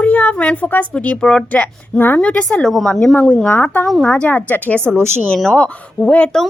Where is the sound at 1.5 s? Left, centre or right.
Left.